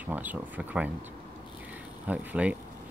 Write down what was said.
Might sort of frequent. Hopefully.